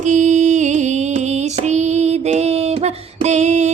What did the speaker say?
Srideva.